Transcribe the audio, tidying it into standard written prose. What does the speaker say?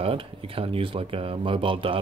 You can't use like a mobile data.